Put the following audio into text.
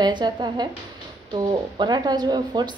रह जाता है। तो पराठा जो है फट।